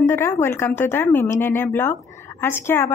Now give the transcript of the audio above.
বন্ধুরা, welcome to the Mimi Nene blog. আজকে আবার।